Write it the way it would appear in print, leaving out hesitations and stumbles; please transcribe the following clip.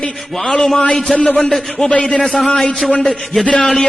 വാളുമായി ചെന്നുകൊണ്ട് ഉബൈദിനെ സഹായിച്ചുകൊണ്ട് എതിരാളിയെ